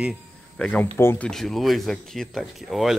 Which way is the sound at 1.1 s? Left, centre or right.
Centre.